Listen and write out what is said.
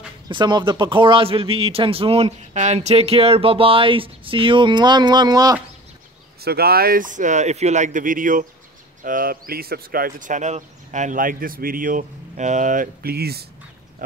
Some of the pakoras will be eaten soon. And take care. Bye bye. See you. Mwah, mwah, mwah. So guys, if you like the video, please subscribe the channel and like this video. Please.